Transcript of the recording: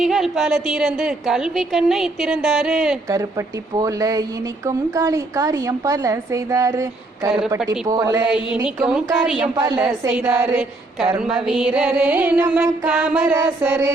பல திறந்து கல்வி கண்ணை திறந்தாரு. கருப்பட்டி போல இனிக்கும் காரியம் பல செய்தாரு. கருப்பட்டி போல இனிக்கும் காரியம் பல செய்தாரு. கர்ம வீரரு நம்ம காமராசரு.